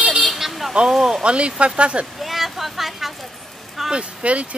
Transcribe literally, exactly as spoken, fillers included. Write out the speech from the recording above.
Việt Nam đồng. Oh, only five thousand. Yeah, for five thousand. Oh, it's very cheap.